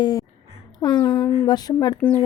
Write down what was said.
వర్షం పడుతుంది.